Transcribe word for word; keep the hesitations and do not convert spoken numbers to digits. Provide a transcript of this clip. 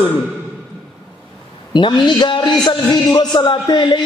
Namni gaarii salfii dura salaatee.